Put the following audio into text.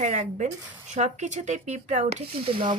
রাখবেন, সব কিছুতেই পিঁপড়া ওঠে, কিন্তু লবণ।